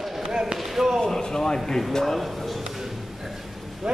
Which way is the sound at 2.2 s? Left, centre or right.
Centre.